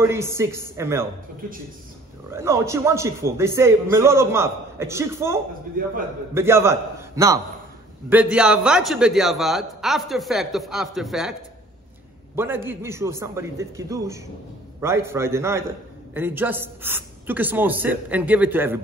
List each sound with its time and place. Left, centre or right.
0.0 s a man's voice: centre
2.3 s a man's voice: centre
5.8 s a man's voice: right
6.3 s a man's voice: centre
12.4 s a man's voice: centre